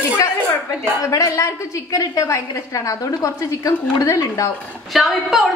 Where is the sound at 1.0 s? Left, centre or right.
Left.